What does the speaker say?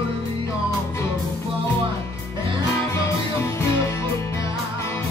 In the arms of a boy, and I know you're fearful now.